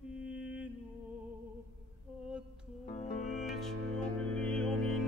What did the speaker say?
Fino a dolce oblio.